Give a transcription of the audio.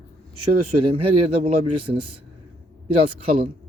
Şöyle söyleyeyim, her yerde bulabilirsiniz. Biraz kalın.